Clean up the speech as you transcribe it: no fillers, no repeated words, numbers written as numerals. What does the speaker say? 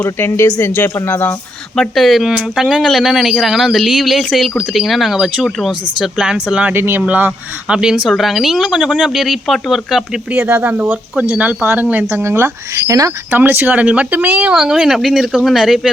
ஒரு 10 days enjoy பண்ணாதான். பட்டு தங்கங்கள் என்ன நினைக்கிறாங்கன்னா, அந்த லீவ்லேயே சேல் கொடுத்துட்டிங்கன்னா நாங்கள் வச்சு விட்ருவோம் சிஸ்டர் பிளான்ஸ் எல்லாம், அடினியம்லாம் அப்படின்னு சொல்கிறாங்க. நீங்களும் கொஞ்சம் கொஞ்சம் அப்படியே ரீபாட் ஒர்க்கு அப்படி இப்படி ஏதாவது அந்த ஒர்க் கொஞ்ச நாள் பாருங்களேன் தங்கங்களா. ஏன்னா தமிழச்சி கார்டனில் மட்டுமே வாங்குவேன் அப்படின்னு இருக்கவங்க நிறைய பேர்.